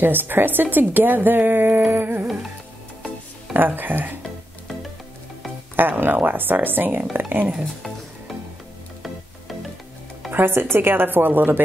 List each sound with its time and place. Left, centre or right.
0.0 s speech: right
1.9 s music: right
3.5 s speech: right
5.8 s speech: right
10.3 s speech: right